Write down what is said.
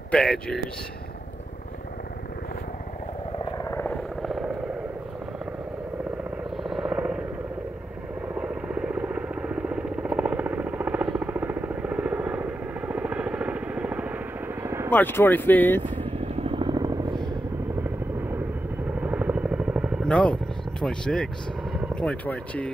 Badgers. March 25th. No, 26th, 2022.